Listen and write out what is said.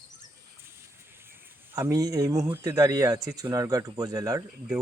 আমি এই মুহূর্তে দাঁড়িয়ে আছি চুনারুঘাট উপজেলার।